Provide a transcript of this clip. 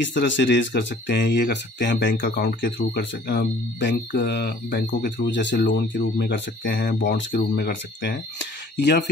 किस तरह से रेज कर सकते हैं, ये कर सकते हैं बैंक अकाउंट के थ्रू कर सकते, बैंकों के थ्रू, जैसे लोन के रूप में कर सकते हैं, बॉन्ड्स के रूप में कर सकते हैं, या फिर।